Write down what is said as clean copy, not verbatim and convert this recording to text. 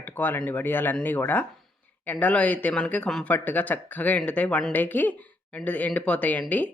పెట్టుకోవాలండి వడియాలన్నీ కూడా. ఎండలో అయితే మనకి కంఫర్ట్గా చక్కగా ఎండుతాయి. వన్ డేకి ఎండిపోతాయండి.